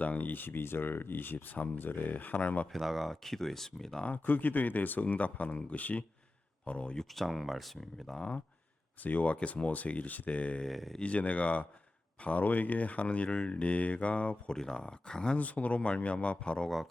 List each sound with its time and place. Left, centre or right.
0.0 s speech: left
2.7 s speech: centre
4.1 s speech: left
7.2 s speech: centre
7.8 s speech: centre
9.0 s speech: left
10.7 s speech: centre
11.0 s speech: left
14.5 s speech: centre
15.4 s speech: left
16.6 s speech: centre